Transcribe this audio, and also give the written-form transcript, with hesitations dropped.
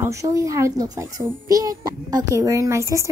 I'll show you how it looks like. So be right back. Okay, we're in my sister's.